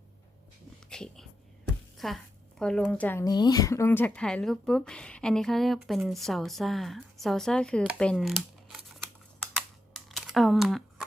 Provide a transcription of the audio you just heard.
โอเค ค่ะ พอลงจากนี้ ลงจากถ่ายรูปปุ๊บ อันนี้เขาเรียกเป็นซาลซ่าซาลซ่าคือเป็น